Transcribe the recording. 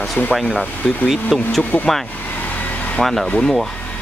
Xung quanh là tứ quý tùng trúc cúc mai, hoa nở bốn mùa.